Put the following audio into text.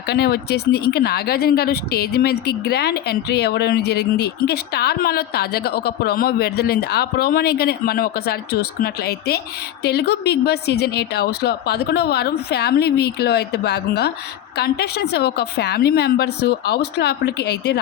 రాకనే వచ్చేసింది. ఇంకా నాగార్జున గారు స్టేజ్ మీదకి గ్రాండ్ ఎంట్రీ అవ్వడం జరిగింది. ఇంకా స్టార్ మాలో తాజాగా ఒక ప్రోమో విడుదలైంది. ఆ ప్రోమోని కానీ మనం ఒకసారి చూసుకున్నట్లయితే తెలుగు big boss season 8 హౌస్లో 11వ వారం ఫ్యామిలీ వీక్లో అయితే భాగంగా కంటెస్టెంట్స్ ఒక family members house లోపలికి అయితే.